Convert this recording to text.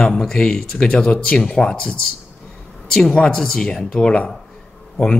那我们可以这个叫做净化自己，净化自己很多了。我们。